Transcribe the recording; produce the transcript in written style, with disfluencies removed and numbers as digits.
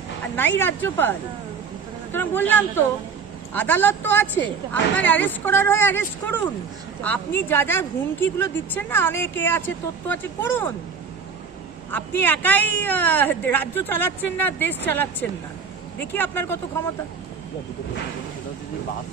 আর নাই রাজ্যপাল। সুতরাং বললাম তো, আদালত তো আছে, আপনার অ্যারেস্ট করার হয় অ্যারেস্ট করুন। আপনি যা যা হুমকিগুলো দিচ্ছেন না, অনেকে আছে, তথ্য আছে, করুন। আপনি একাই রাজ্য চালাচ্ছেন না, দেশ চালাচ্ছেন না, দেখি আপনার কত ক্ষমতা। দুটো প্রশ্ন করবো, সেটা হচ্ছে যে বাস।